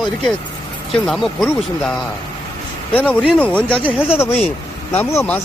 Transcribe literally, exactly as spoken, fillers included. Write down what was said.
이렇게 지금 나무 고르고 있습니다. 왜냐면 우리는 원자재 회사다 보니 나무가 많.